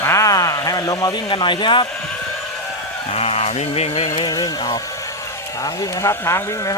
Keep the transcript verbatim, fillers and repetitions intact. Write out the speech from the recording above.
อ่าให้มันลงมาวิ่งกันหน่อยสิครับ อ่าวิ่งวิ่งวิ่งวิ่งวิ่งเอา ช้างวิ่งนะครับช้างวิ่งนะ